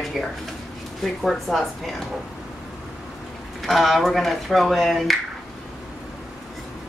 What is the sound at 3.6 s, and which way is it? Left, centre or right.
Speech, centre.